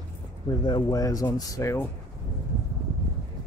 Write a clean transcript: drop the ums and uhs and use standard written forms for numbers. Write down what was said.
with their wares on sale.